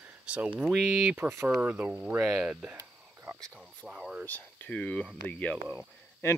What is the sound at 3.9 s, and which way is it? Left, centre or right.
Speech, centre.